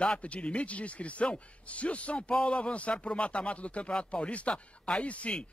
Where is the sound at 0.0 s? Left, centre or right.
Left.